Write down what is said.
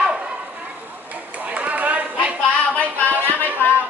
ไม่ฟาวไม่ฟาวนะไม่ฟาว